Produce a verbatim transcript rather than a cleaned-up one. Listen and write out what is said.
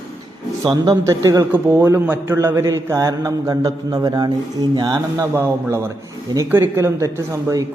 സ്വന്തം തെറ്റുകൾക്ക് പോലും മറ്റുള്ളവരിൽ കാരണം കണ്ടെത്തുന്നവരാണ് ഈ ഞാനെന്ന ഭാവമുള്ളവർ. എനിക്കൊരിക്കലും തെറ്റ് സംഭവിക്കും.